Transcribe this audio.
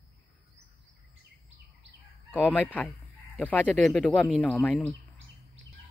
กอไม้ไผ่เดี๋ยวฟ้าจะเดินไปดูว่ามีหน่อไหมนู่น